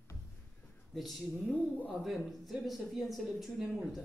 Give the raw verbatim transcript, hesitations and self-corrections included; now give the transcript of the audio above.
Deci nu avem, trebuie să fie înțelepciune multă.